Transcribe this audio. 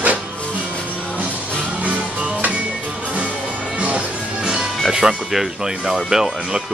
That's Shrunkle Joe's $1 Million Bill, and look who